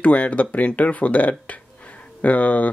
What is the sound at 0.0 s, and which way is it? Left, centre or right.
Speech, left.